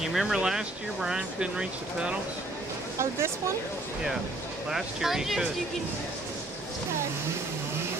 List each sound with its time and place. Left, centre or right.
0.0 s speech: centre
3.0 s speech: right
4.6 s speech: centre